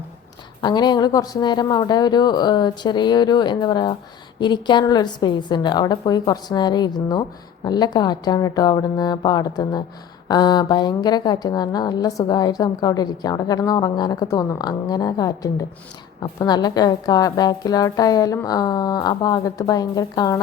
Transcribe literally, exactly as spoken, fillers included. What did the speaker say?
അങ്ങനെ ഞങ്ങൾ കുറച്ച് നേരം അവിടെ ഒരു ചെറിയൊരു എന്താ പറയുക ഇരിക്കാനുള്ളൊരു സ്പേസ് ഉണ്ട്, അവിടെ പോയി കുറച്ച് നേരം ഇരുന്നു. നല്ല കാറ്റാണ് കേട്ടോ അവിടുന്ന് പാടത്തുനിന്ന്, ഭയങ്കര കാറ്റെന്ന് പറഞ്ഞാൽ നല്ല സുഖമായിട്ട് നമുക്ക് അവിടെ ഇരിക്കാം. അവിടെ കിടന്ന് ഉറങ്ങാനൊക്കെ തോന്നും, അങ്ങനെ കാറ്റുണ്ട്. അപ്പോൾ നല്ല ബാക്കിലോട്ടായാലും ആ ഭാഗത്ത് ഭയങ്കര കാണാൻ.